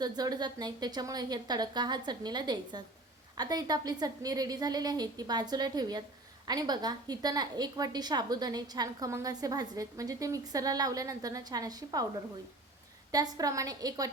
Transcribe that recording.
जड जात नाही, त्याच्यामुळे हे तडका हा चटणीला द्यायचा. आता इथं आपली चटणी रेडी झालेली आहे, ती बाजूला ठेवूयात. आणि बघा इथं ना एक वाटी साबुदाणे छान खमंग असे भाजलेत, म्हणजे ते मिक्सरला लावल्यानंतर ना छान अशी पावडर होईल. त्याचप्रमाणे एक वाटी.